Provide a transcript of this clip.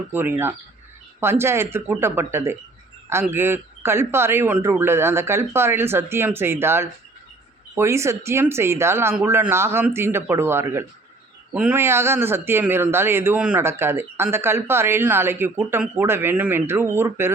கூறினான். பஞ்சாயத்து கூட்டப்பட்டது. அங்கு கல்பாறை ஒன்று உள்ளது. அந்த கல்பாறையில் சத்தியம் செய்தால், பொய் சத்தியம் செய்தால் அங்குள்ள நாகம் தீண்டப்படுவார்கள். உண்மையாக அந்த சத்தியம் இருந்தால் எதுவும் நடக்காது. அந்த கல்பாறையில் நாளைக்கு கூட்டம் கூட வேண்டும் என்று ஊர்.